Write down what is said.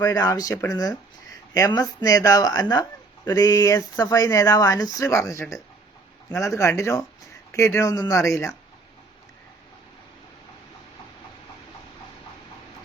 ഐയുടെ ആവശ്യപ്പെടുന്നത് MS നേതാവ് എന്ന ഒരു SFI നേതാവ് അനുശ്രീ പറഞ്ഞിട്ടുണ്ട്. നിങ്ങളത് കണ്ടിനോ കേട്ടിനോ എന്നൊന്നും അറിയില്ല.